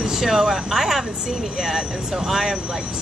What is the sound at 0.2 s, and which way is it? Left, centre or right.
Speech, centre.